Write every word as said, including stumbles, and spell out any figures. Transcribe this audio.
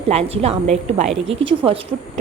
Plan ছিল আমরা একটু বাইরে গিয়ে কিছু ফাস্ট ফুড।